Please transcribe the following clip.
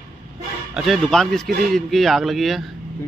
अच्छा, ये दुकान किसकी थी जिनकी आग लगी है?